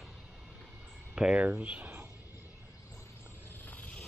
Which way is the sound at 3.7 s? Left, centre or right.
Left.